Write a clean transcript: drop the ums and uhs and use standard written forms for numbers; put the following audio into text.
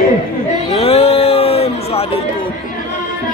Moussa Dey Toog.